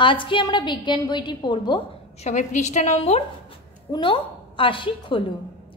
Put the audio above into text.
আজকে আমরা বিজ্ঞান বইটি পড়ব। সবাই পৃষ্ঠা নম্বর 79 খোলো।